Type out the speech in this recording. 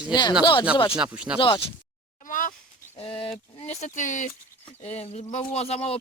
Nie, zobacz, zobacz. Napuść, napuść, napuść. Zobacz. Ma, niestety, bo było za mało.